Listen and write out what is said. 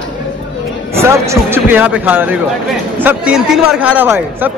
सब छुप छुप के यहाँ पे खा रहा है, देखो सब 3-3 बार खा रहा भाई, सब।